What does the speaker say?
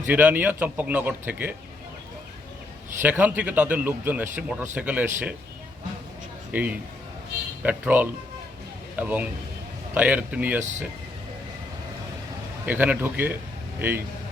জিরানিয়া চম্পকনগর থেকে, সেখান থেকে তাদের লোকজন এসে মোটরসাইকেলে এসে এই পেট্রোল এবং টায়ার নিয়ে এসছে। এখানে ঢুকে এই